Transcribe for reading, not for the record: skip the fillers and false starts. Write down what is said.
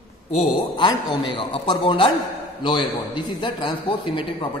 O and omega, upper bound and lower bound. This is the transpose symmetric property.